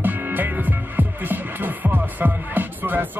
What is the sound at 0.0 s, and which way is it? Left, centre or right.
Music, right.